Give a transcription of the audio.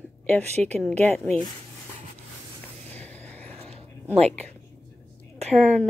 If she can get me, like, paranormal.